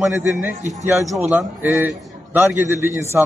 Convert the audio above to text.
Nedeni ihtiyacı olan dar gelirli insan.